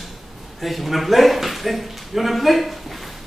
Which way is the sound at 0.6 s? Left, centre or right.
Centre.